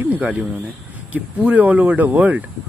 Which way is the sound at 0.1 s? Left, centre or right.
Centre.